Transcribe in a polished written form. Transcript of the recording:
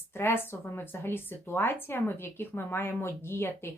Стресовими взагалі ситуаціями, в яких ми маємо діяти.